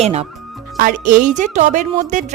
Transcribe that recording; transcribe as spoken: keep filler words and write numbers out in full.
Enough. আর এই যে টবের মধ্যে।